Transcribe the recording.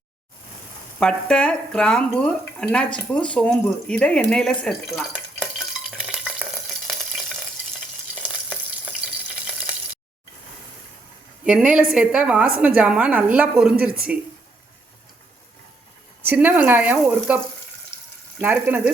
பட்டை, கிராம்பு, அன்னாச்சிப்பூ, சோம்பு இதை எண்ணெயில் சேர்த்துக்கலாம். எண்ணெயில் சேர்த்த வாசனை ஜாமான் நல்லா பொரிஞ்சிருச்சு. சின்ன வெங்காயம் 1 கப் நறுக்குனது.